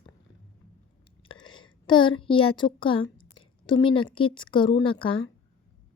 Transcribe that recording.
तर या चुका तुम्ही नक्कीच करू नका.